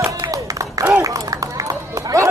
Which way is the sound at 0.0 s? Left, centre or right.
Right.